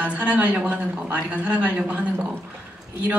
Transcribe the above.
살아가려고 하는 거, 마리가 살아가려고 하는 거, 이런.